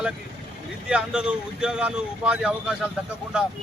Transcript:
వాళ్ళకి విద్య అందదు, ఉద్యోగాలు, ఉపాధి అవకాశాలు దక్కకుండా.